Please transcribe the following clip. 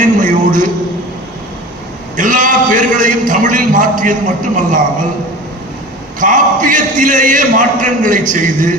மேன்மையோடு எல்லா பெயர்களையும் தமிழில் மாற்றியது மட்டுமல்லாமல் காப்பியத்திலேயே மாற்றங்களை செய்து.